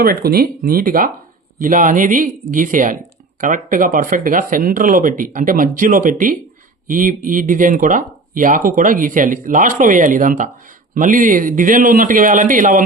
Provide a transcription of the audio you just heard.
పెట్టుకుని నీట్గా ఇలా అనేది గీసేయాలి. కరెక్ట్గా పర్ఫెక్ట్గా సెంటర్లో పెట్టి, అంటే మధ్యలో పెట్టి ఈ డిజైన్ కూడా, ఈ ఆకు కూడా గీసేయాలి. లాస్ట్లో వేయాలి ఇదంతా. మళ్ళీ డిజైన్లో ఉన్నట్టుగా వేయాలంటే ఇలా.